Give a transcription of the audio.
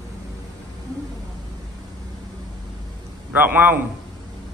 Rộng không?